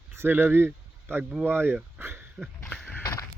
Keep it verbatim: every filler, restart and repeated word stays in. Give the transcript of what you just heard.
C'est la vie, так буває.